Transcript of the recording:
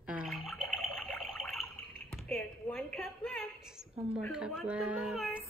There's one cup left. Just one more cup left.